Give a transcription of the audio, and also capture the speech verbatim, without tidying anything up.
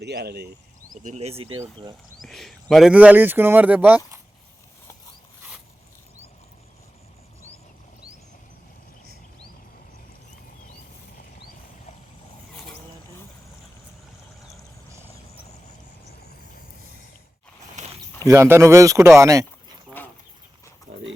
పొద్దున్న లేచి ఇటే ఉంటున్నా. మరి ఎందుకు తలిగించుకున్నావు మరి దెబ్బ? ఇదంతా నువ్వే చూసుకుంటావా అనే? అది.